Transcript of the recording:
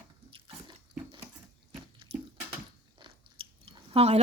ห้องไอ้